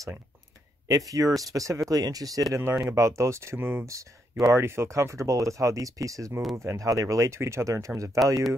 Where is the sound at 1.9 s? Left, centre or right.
Right.